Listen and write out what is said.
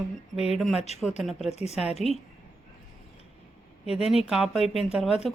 వేయడం మర్చిపోతున్నా ప్రతిసారి. ఏదైనా ఈ కాపు అయిపోయిన తర్వాత.